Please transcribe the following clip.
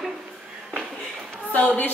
So this